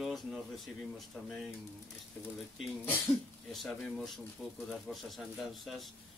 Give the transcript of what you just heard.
Nos recibimos tamén este boletín e sabemos un pouco das vosas andanzas.